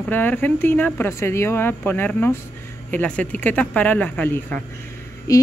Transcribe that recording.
Jurada de Argentina procedió a ponernos las etiquetas para las valijas. Y